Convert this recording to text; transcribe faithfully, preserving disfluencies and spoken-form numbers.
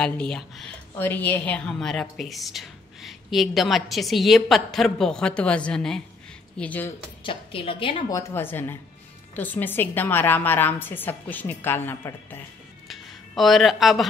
लिया। और ये है हमारा पेस्ट। ये एकदम अच्छे से, ये पत्थर बहुत वज़न है, ये जो चक्के लगे हैं ना, बहुत वज़न है, तो उसमें से एकदम आराम आराम से सब कुछ निकालना पड़ता है। और अब।